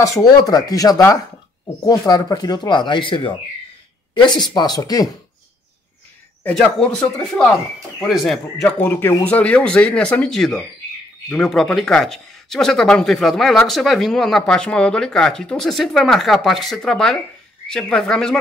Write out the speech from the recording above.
Faço outra que já dá o contrário para aquele outro lado. Aí você vê, ó. Esse espaço aqui é de acordo com o seu trefilado. Por exemplo, de acordo com o que eu uso ali, eu usei nessa medida, ó, do meu próprio alicate. Se você trabalha com um trefilado mais largo, você vai vir na parte maior do alicate. Então você sempre vai marcar a parte que você trabalha, sempre vai ficar a mesma